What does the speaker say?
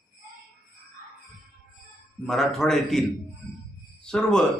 मराठवाड्यातील सर्व.